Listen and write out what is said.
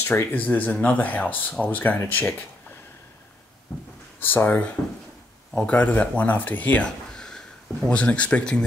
Street is there's another house I was going to check. So I'll go to that one after here. I wasn't expecting.